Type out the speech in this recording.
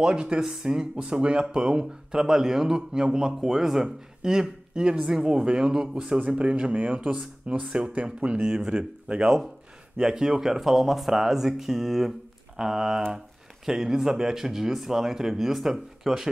Pode ter sim o seu ganha-pão trabalhando em alguma coisa e ir desenvolvendo os seus empreendimentos no seu tempo livre. Legal? E aqui eu quero falar uma frase que a Elizabeth disse lá na entrevista, que eu achei